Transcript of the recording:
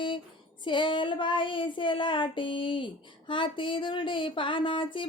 सेलबाई सेलाटी, हाती दुरडी पानाची.